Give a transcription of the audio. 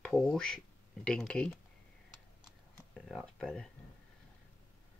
Porsche Dinky. That's better.